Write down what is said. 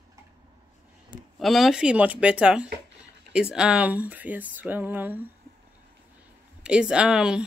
What make me feel much better is, yes, well, man, is.